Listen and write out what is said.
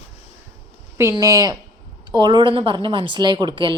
പിന്നെ ഓളോടൊന്ന് പറഞ്ഞ് മനസ്സിലാക്കി കൊടുക്കുക.